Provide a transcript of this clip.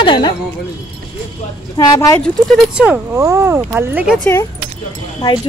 তাই না? হ্যাঁ ভাই, জুতোটা দেখছো? ও ভালো লেগেছে ভাই।